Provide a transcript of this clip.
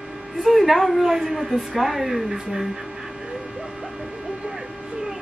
He's only now realizing what the sky is like.